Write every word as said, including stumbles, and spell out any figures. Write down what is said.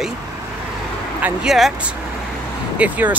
And yet, if you're a